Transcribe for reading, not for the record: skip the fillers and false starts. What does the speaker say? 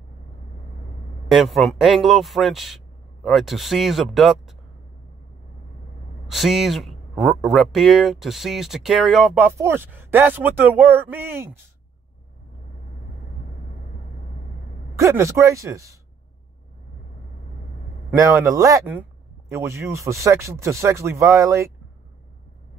And from Anglo-French, all right, to seize, abduct, seize, rapier, to seize, to carry off by force. That's what the word means. Goodness gracious. Now, in the Latin, it was used for to sexually violate.